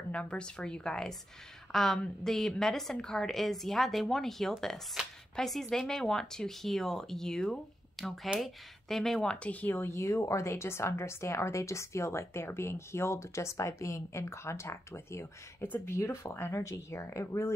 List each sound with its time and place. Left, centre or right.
0.1 s a woman's voice: centre
9.8 s speech: left
16.3 s speech: left
16.6 s speech: left